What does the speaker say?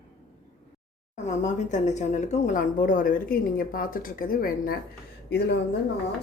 அம்மாவின் தன்னை சேனலுக்கு உங்களை அன்போடு வரவேற்க. நீங்கள் பார்த்துட்ருக்கிறது வெண்ணெய். இதில் வந்து நான்